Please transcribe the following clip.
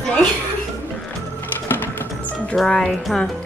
It's dry, huh?